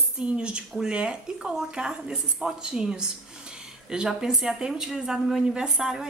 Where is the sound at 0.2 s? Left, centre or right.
Centre.